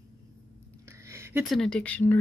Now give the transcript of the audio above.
It's an addiction.